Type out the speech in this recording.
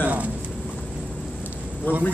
When we